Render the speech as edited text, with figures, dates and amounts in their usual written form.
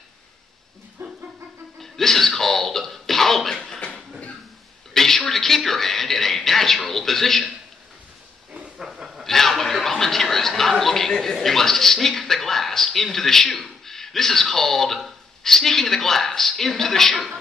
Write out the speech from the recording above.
This is called palming. Be sure to keep your hand in a natural position. Now, when your volunteer is not looking, you must sneak the glass into the shoe. This is called sneaking the glass into the shoe.